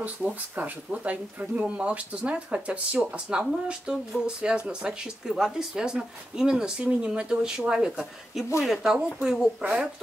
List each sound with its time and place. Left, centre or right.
0.0 s speech: right